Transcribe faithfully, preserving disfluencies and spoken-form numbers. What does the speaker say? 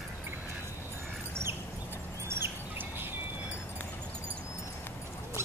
(no speech)